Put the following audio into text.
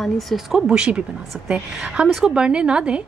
आसानी से इसको बुशी भी बना सकते हैं। हम इसको बढ़ने ना दें।